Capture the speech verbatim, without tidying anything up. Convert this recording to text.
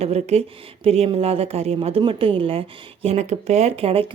ஆண்டவருக்கு பிரியமில்லாத காரியம். அது மட்டும் இல்லை, எனக்கு பேர் கிடைக்கும்.